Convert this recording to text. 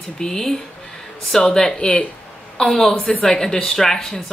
To be, so that it almost is like a distraction. So